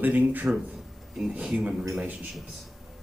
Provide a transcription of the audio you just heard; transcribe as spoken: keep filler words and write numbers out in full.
Living truth in human relationships.